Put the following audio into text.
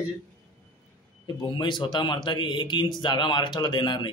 हे बोम्मई स्वतः म्हणता की एक इंच जागा महाराष्ट्राला देणार नाही.